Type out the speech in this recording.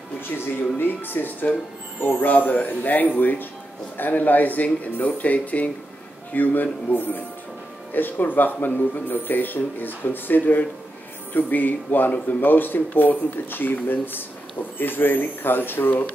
Which is a unique system, or rather a language, of analyzing and notating human movement. Eshkol-Wachman movement notation is considered to be one of the most important achievements of Israeli cultural